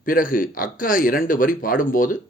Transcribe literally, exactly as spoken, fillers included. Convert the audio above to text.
பிறகு அக்கா இரண்டு வரி பாடும்போது.